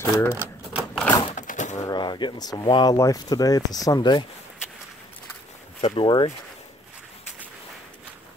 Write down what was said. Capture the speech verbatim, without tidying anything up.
Here. We're uh, getting some wildlife today. It's a Sunday in February.